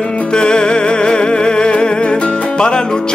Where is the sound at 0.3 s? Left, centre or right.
Left.